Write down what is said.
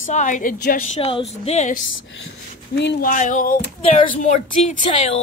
Side, it just shows this. Meanwhile, there's more detail.